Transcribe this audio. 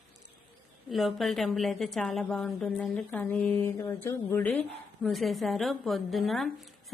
లోపల టెంపుల్ అయితే చాలా బాగుంటుందండి. కానీ ఈరోజు గుడి మూసేశారు. పొద్దున.